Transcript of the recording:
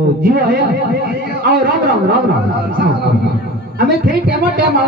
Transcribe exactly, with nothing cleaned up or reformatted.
जीव आया आओ राम राम राम राम। हमें थे टेमा टेम।